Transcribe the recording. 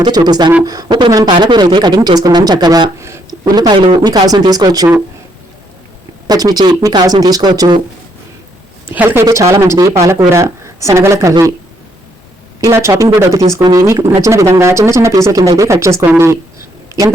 అయితే చూపిస్తాను. ఇప్పుడు మనం పాలకూర అయితే కటింగ్ చేసుకుందాం చక్కగా. ఉల్లిపాయలు మీకు కావాల్సిన తీసుకోవచ్చు, పచ్చిమిర్చి మీకు కావాల్సిన తీసుకోవచ్చు. హెల్త్ అయితే చాలా మంచిది పాలకూర శనగల కర్రీ. ఇలా చాపింగ్ బోర్డ్ అయితే తీసుకొని మీకు నచ్చిన విధంగా చిన్న చిన్న పీసుల కింద అయితే కట్ చేసుకోండి. ఎంత